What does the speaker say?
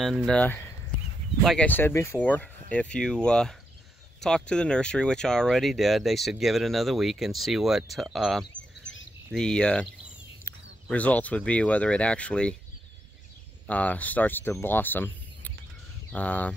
And like I said before, if you talk to the nursery, which I already did, they said give it another week and see what the results would be, whether it actually starts to blossom.